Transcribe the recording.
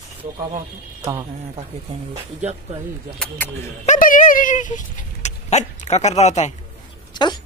तो कहाँ? कहाँ? का कहते हैं? हट, क्या कर रहा होता है? चल।